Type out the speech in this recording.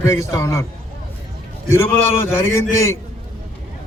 ఉపయోగిస్తా ఉన్నారు. తిరుమలలో జరిగింది.